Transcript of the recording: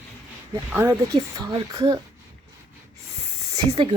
Ve aradaki farkı siz de